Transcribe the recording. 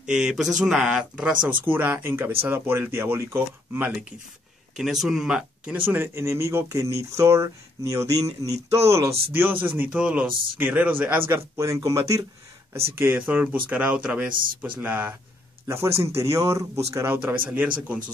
Pues es una raza oscura encabezada por el diabólico Malekith, quien es un enemigo que ni Thor, ni Odín, ni todos los dioses, ni todos los guerreros de Asgard pueden combatir. Así que Thor buscará otra vez pues la fuerza interior, buscará otra vez aliarse con sus